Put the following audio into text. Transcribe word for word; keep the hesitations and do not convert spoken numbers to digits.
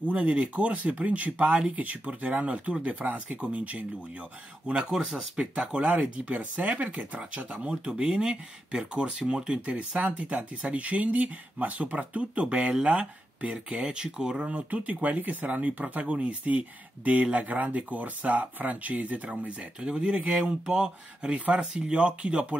Una delle corse principali che ci porteranno al Tour de France che comincia in luglio. Una corsa spettacolare di per sé perché è tracciata molto bene, percorsi molto interessanti, tanti saliscendi, ma soprattutto bella perché ci corrono tutti quelli che saranno i protagonisti della grande corsa francese tra un mesetto. Devo dire che è un po' rifarsi gli occhi dopo